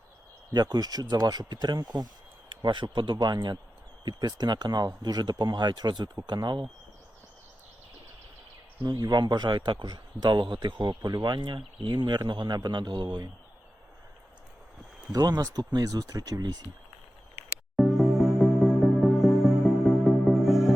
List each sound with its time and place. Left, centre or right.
0.5 s speech: right
2.5 s a man's voice: right
8.8 s a man's voice: right
15.1 s speech: right
17.7 s music: centre